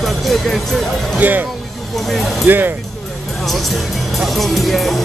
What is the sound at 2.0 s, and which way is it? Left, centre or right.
Speech, centre.